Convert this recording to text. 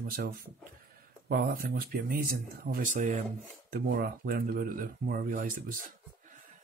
Myself, wow, that thing must be amazing. Obviously, the more I learned about it, the more I realised it was